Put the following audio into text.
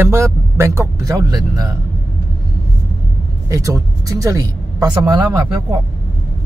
December Bangkok 比较冷啊。哎，走进这里，巴刹马拉嘛，不要过。